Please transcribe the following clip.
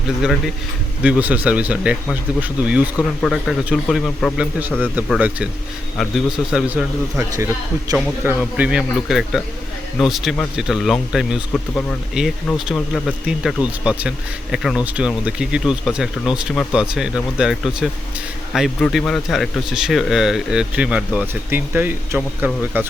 Guarantee, 2 বছর service warranty. 1 মাস দিব শুধু ইউজ করেন প্রোডাক্ট, একটা চুল পরিমাণ প্রবলেম সাথে সাথে প্রোডাক্ট চেঞ্জ। আর 2 বছর সার্ভিস ওয়ারেন্টি তো থাকছে। এটা খুব চমৎকার এবং প্রিমিয়াম লুকের একটা নোজ ট্রিমার, যেটা long time use করতে পারবেন। এই একটা নোজ ট্রিমারগুলো আপনার তিনটা টুলস পাচ্ছেন। একটা নোজ ট্রিমার মধ্যে কী কী টুলস পাচ্ছেন? একটা নোজ ট্রিমার তো আছে, এটার মধ্যে আরেকটা হচ্ছে আইব্রো ট্রিমার আছে, আরেকটা হচ্ছে সে ট্রিমার দেওয়া আছে। তিনটাই চমৎকারভাবে কাজ।